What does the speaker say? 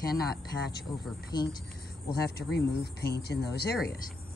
Cannot patch over paint. We'll have to remove paint in those areas.